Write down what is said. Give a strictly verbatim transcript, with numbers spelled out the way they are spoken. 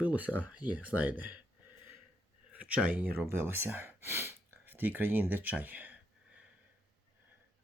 Пилося, а, є, знаю де. В чайні робилося. В тій країні, де чай.